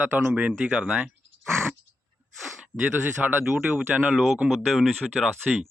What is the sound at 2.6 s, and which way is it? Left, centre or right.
Speech, right.